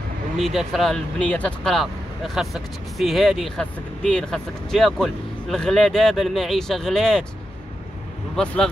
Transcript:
الوليدات راه البنية تتقرا، خاصك تكسي هادي، خاصك دير، خاصك تاكل. الغلا دابا المعيشة غلات، البصله.